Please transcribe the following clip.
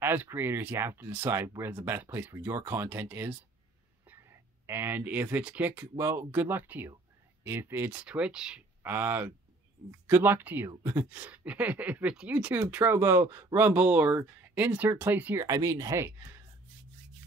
As creators, you have to decide where the best place for your content is. And if it's Kick, well, good luck to you. If it's Twitch, good luck to you. If it's YouTube, Trovo, Rumble, or insert place here, I mean, hey,